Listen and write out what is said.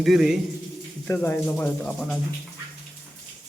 मंदिर आहे, इथं जायला पाहिजे होतं आपण आधी.